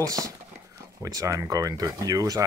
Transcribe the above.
Which I'm going to use.